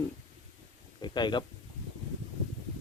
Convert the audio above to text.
ใกล้ๆครับ